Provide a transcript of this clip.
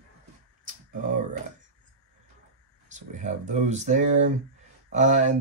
All right. So we have those there. And